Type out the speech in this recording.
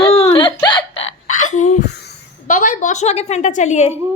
বাবাই বসো আগে ফ্যানটা চালিয়ে।